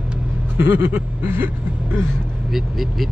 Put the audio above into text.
วิดวิดวิด